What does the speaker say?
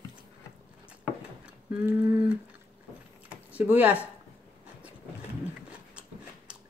Sibuyas.